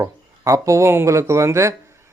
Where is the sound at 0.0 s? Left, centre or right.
Right.